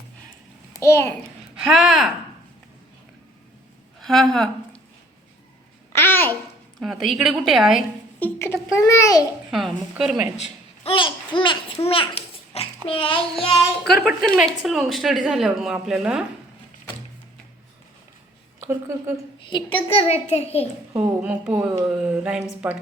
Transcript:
N. हा हा हा. आय. आता इकडे कुठे आहे? इकडं पण आहे. हां, मग कर match. Match, match, match. कर पटकन मॅच. चल मग, स्टडी झाल्यावर मग आपल्याला. कर कर कर. इथं करायचं आहे. हो, मग राईम्स पाठ.